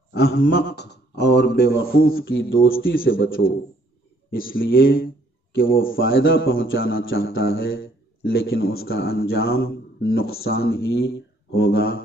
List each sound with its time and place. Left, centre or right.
0.1 s a man's voice: left
2.2 s a man's voice: left
4.4 s a man's voice: left
5.8 s a man's voice: left
7.5 s a sound: left
8.3 s a man's voice: left